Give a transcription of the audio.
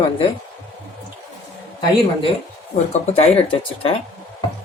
வந்து தயிர் வந்து ஒரு கப்பு தயிர் எடுத்து வச்சுருக்கேன்.